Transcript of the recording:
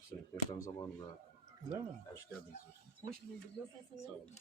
Deprem zamanında. Öyle mi? Hoş geldiniz hocam. Hoş bulduk. Nasılsınız? Sağ olun.